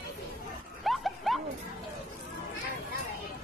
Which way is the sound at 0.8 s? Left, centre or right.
Centre.